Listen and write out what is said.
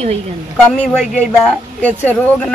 कमी हो गई बा, ऐसे रोग।